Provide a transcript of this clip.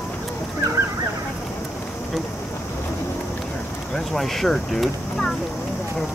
That's my shirt, dude.